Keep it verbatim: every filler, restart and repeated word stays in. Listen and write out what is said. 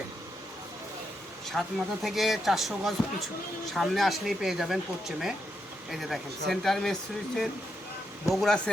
সাত মাথা থেকে চারশো গজ পিছু সামনে আসলেই পেয়ে যাবেন পশ্চিমে। এই যে দেখেন, সেন্টার মিস্ত্রির বগুড়া।